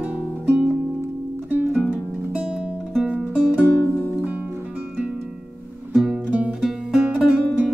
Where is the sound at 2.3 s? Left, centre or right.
Centre.